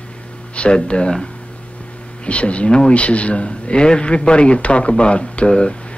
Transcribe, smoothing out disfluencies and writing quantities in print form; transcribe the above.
Said, he says, you know, he says, everybody you talk about.